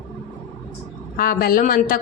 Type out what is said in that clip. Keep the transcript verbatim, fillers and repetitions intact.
ఆ బెల్లం అంతా.